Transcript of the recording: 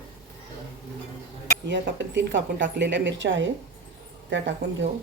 यात आपण 3 कापून टाकलेल्या मिरच्या आहे त्या टाकून घेऊ.